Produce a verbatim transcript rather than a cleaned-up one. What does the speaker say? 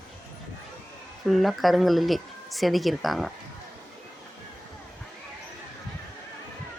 ஃபுல்லாக கருங்கல்லுலே செதுக்கியிருக்காங்க.